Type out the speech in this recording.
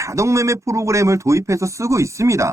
자동 매매 프로그램을 도입해서 쓰고 있습니다.